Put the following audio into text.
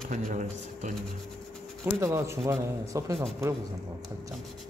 판이라 그래서 샀더니 뿌리다가 중간에 서페이스 한번 뿌려보세요. 한번 살짝.